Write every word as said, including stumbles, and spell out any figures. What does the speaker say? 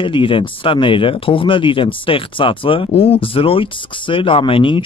իրենց տները, թողնել իրենց ստեղծածը ու զրոյից սկսել ամեն ինչ։